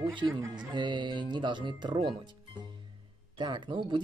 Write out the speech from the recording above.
Случае не должны тронуть. Так, ну будем.